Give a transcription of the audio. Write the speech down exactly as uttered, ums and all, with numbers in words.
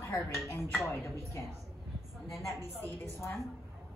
Hurry, enjoy the weekend. And then let me see this one.